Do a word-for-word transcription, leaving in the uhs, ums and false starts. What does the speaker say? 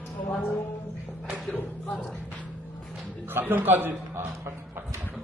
맞아. 팔 킬로미터. 맞아. 가평까지, 아, 팔, 팔, 가평.